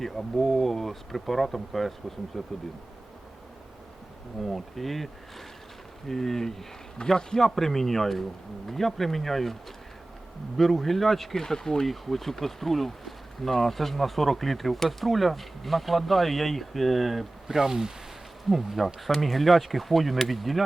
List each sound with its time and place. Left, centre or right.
0.0 s speech: centre
4.4 s speech: centre
6.1 s speech: centre
10.6 s speech: centre
18.4 s speech: centre